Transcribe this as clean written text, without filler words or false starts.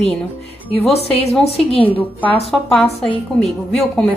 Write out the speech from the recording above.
E vocês vão seguindo passo a passo aí comigo, viu como é